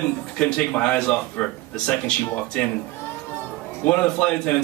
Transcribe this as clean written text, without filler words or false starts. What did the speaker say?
Couldn't take my eyes off of her the second she walked in. And one of the flight attendants